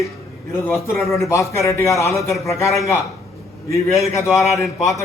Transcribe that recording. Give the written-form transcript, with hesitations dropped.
ఈరోజు వస్తున్నటువంటి భాస్కర్ రెడ్డి గారి ఆలోచన ప్రకారంగా ఈ వేదిక ద్వారా నేను పాత